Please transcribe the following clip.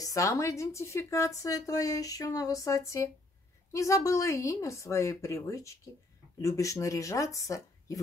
Самоидентификация твоя еще на высоте. Не забыла имя своей привычки. Любишь наряжаться и